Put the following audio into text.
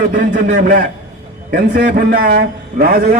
ఉద్ధరించింది ఏంలే. ఎంతసేపు ఉన్నా రాజధాని.